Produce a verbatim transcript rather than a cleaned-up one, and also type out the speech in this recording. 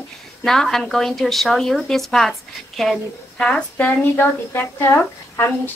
Now I'm going to show you these parts can pass the needle detector. I'm